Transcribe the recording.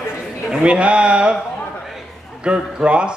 And we have Gross.